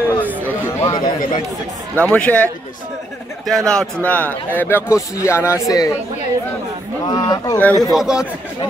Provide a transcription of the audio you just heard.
Okay. Na mohwɛ turnout na ɛbɛkɔ so yi anaasɛ ɛnkɔ?